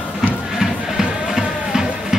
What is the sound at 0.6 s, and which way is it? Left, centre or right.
Music, centre.